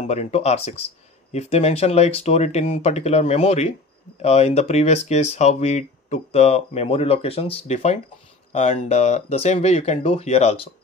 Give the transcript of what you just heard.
Number into R6. If they mention like store it in particular memory, in the previous case how we took the memory locations defined, and the same way you can do here also.